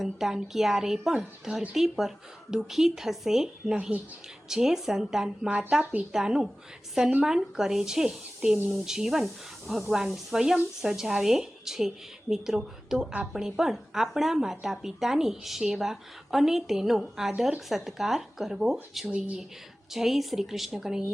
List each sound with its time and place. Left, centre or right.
0.0 s speech: centre